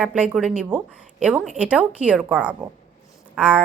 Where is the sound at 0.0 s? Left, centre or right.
Centre.